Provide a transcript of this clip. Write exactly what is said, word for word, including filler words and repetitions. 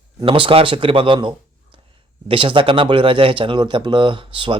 नमस्कार शेतकरी बांधवांनो, देशाचा कणा बळीराजा ह्या चॅनलवरती आपलं स्वागत.